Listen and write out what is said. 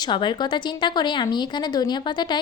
সবার কথা চিন্তা করে আমি এখানে ধনিয়া পাতাটা